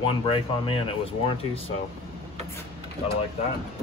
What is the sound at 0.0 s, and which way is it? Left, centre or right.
Speech, centre.